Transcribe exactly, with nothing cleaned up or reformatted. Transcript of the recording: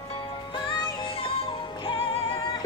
I don't care.